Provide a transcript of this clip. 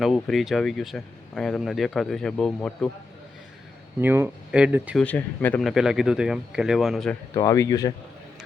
નવું ફ્રીજ આવી ગયું છે. અહીંયા તમને દેખાતું છે, બહુ મોટું ન્યૂ એડ થયું છે. મેં તમને પહેલાં કીધું હતું એમ કે લેવાનું છે, તો આવી ગયું છે.